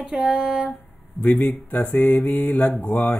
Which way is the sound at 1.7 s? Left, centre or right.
Left.